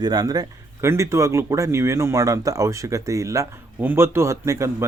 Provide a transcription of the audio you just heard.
ಅಂದರೆ ಖಂಡಿತವಾಗ್ಲೂ ಕೂಡ ನೀವೇನು ಮಾಡೋಂಥ ಅವಶ್ಯಕತೆ ಇಲ್ಲ. 9, 10ನೇ ಕಂತು.